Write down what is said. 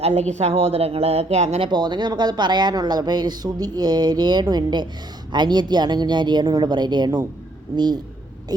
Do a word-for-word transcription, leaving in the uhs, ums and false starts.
അല്ലെങ്കിൽ സഹോദരങ്ങൾ ഒക്കെ അങ്ങനെ പോകുന്നെങ്കിൽ നമുക്കത് പറയാനുള്ളത്. ഇപ്പോൾ ശ്രുതി, രേണു എന്റെ അനിയത്തിയാണെങ്കിൽ ഞാൻ രേണുവിനോട് പറയും, രേണു നീ.